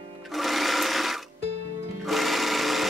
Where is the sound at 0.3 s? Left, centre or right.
Centre.